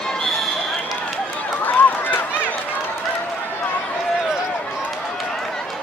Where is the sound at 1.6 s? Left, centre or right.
Left.